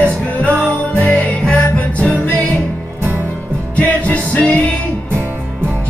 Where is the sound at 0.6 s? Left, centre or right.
Centre.